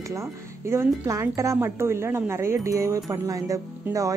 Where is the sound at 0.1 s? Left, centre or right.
Right.